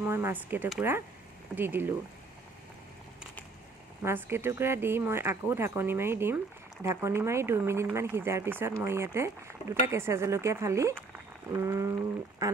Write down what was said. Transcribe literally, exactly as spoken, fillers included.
মই মাছ কেইটুকুৰা দি দিলোঁ। মাছ কেইটুকুৰা দি মই আকৌ ঢাকনি মাৰি দিম। ঢাকনি মাৰি দুই মিনিটমান সিজাৰ পিছত মই ইয়াতে দুটা কেঁচা জলকীয়া ফালি।